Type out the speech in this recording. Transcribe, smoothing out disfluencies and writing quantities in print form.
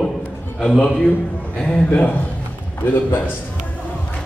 I love you, and you're the best.